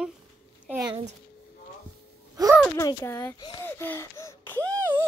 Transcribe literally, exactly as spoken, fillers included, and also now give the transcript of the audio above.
And oh my god.